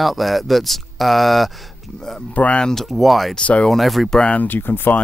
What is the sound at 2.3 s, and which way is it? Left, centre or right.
Speech, left.